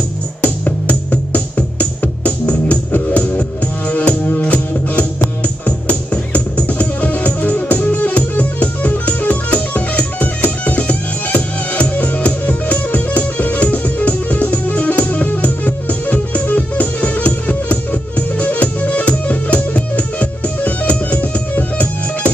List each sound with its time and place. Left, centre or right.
0.4 s music: left